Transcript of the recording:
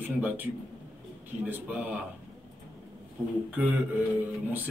Sont battus, qui, n'est-ce pas, pour que mon